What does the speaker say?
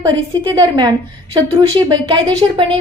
परिस्थिती दरम्यान शत्रूशी बेकायदेशीरपणे.